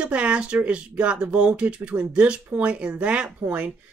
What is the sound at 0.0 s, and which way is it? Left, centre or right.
Speech, right.